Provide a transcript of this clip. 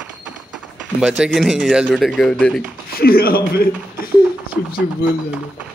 बचा कि नहीं या लुढ़क गए उधर ही। अबे चुप चुप बोल डालो।